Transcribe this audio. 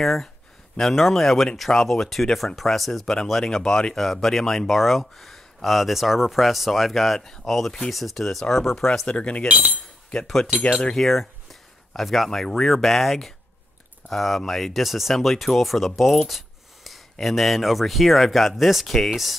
Now, normally I wouldn't travel with two different presses, but I'm letting a buddy of mine borrow this ArborPress. So I've got all the pieces to this ArborPress that are going to get put together here. I've got my rear bag, my disassembly tool for the bolt. And then over here, I've got this case.